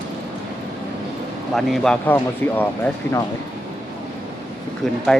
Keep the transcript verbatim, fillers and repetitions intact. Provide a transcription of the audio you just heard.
บัดนี้บ่าวทองก็สิออกแล้วพี่น้องเอ้ย สิขึ้นไป